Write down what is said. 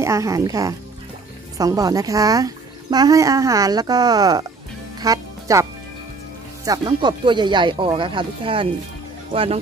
อาหารค่ะ สองบ่อนะคะ มาให้อาหารแล้วก็ คัดจับน้องกบตัวใหญ่ๆออกอะค่ะทุกท่าน ว่าน้อง